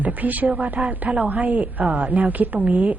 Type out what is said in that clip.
แต่พี่เชื่อว่าถ้าเราให้แนวคิดตรงนี้